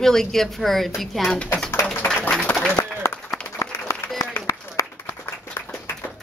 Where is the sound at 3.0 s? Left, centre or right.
Left.